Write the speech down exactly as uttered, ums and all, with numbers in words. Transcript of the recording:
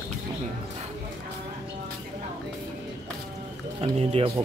อันนี้เดี๋ยวผม